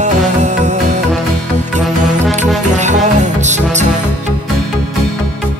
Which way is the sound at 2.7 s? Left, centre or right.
Right.